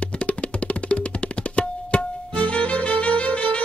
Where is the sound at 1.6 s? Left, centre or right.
Left.